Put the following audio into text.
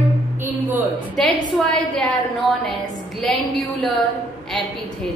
Inward. That's why they are known as glandular epithelium.